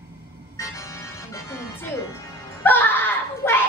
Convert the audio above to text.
And the queen too. Ah, wait!